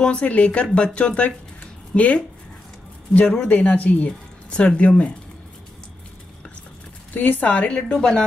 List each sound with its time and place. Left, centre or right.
0.0 s speech: left
1.6 s a sound: left
3.1 s speech: left
7.2 s a woman's voice: left
7.7 s a woman's voice: centre